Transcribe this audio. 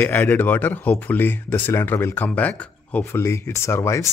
I added water. Hopefully the cilantro will come back. Hopefully it survives.